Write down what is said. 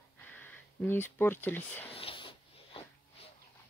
Не испортились.